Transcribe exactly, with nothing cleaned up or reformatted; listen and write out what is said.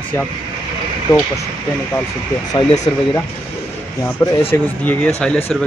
से आप टो कर सकते हैं, निकाल सकते हैं। साइलेंसर वगैरह यहाँ पर ऐसे कुछ दिए गए हैं, साइलेंसर।